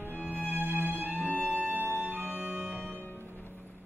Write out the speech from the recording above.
(no speech)